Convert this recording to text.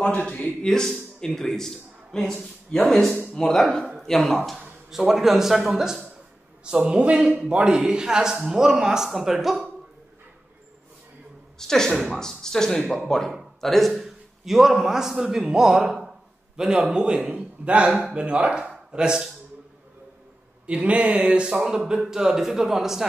Quantity is increased, means M is more than M naught. So what did you understand from this? So moving body has more mass compared to stationary mass, stationary body. That is, your mass will be more when you are moving than when you are at rest. It may sound a bit difficult to understand.